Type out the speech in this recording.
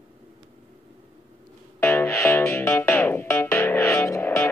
(no speech)